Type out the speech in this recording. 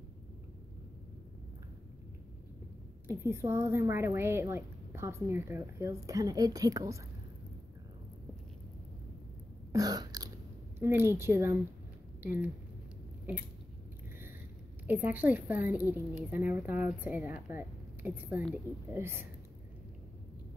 If you swallow them right away, it like pops in your throat. It feels kind of, it tickles. And then you chew them, and it's actually fun eating these. I never thought I would say that, but it's fun to eat those.